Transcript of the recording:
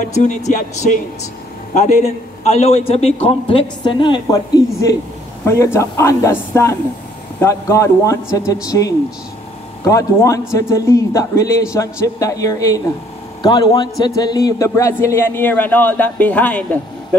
Opportunity at change. I didn't allow it to be complex tonight, but easy for you to understand that God wants you to change. God wants you to leave that relationship that you're in. God wants you to leave the Brazilian hair and all that behind. The